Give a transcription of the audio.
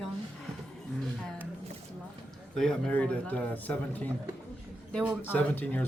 Young and love. They got married at 17, They were 17 years.